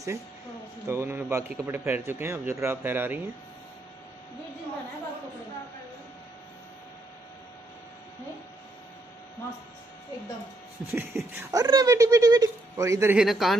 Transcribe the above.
से तो उन्होंने बाकी कपड़े फहर चुके हैं, अब जुर्रा फहरा रही हैं। मस्त एकदम। अरे बेटी बेटी बेटी, और इधर है ना कान।